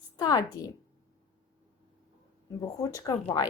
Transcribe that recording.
Study. Бухучка Y.